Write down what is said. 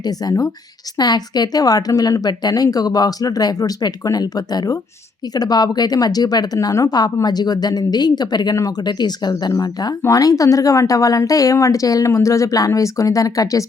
పెట్టేశాను. స్నాక్స్కి అయితే water melon పెట్టాను. ఇంకొక బాక్స్లో డ్రై ఫ్రూట్స్ పెట్టుకొని వెళ్ళిపోతారు. ఇక్కడ బాబుకైతే మజ్జిగ పెడుతున్నాను. పాప మజ్జిగ వద్దనింది. ఇంకా పెరుగన్నం ఒకటే తీసుకెళ్తాను అనమాట. మార్నింగ్ తొందరగా వంట అవ్వాలంటే ఏం వంట చేయాలని ముందు రోజే ప్లాన్ వేసుకొని దాన్ని కట్ చేసి.